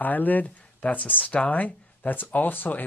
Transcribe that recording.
eyelid. That's a sty. That's also a